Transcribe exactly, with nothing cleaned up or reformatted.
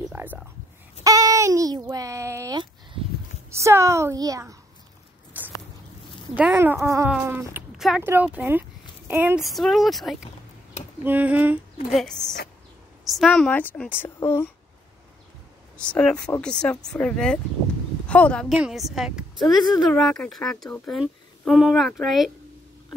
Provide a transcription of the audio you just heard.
You guys though. Anyway, so yeah. Then, um, cracked it open, and this is what it looks like. Mm-hmm, this. It's not much until, just let it focus up for a bit. Hold up, give me a sec. So this is the rock I cracked open. Normal rock, right?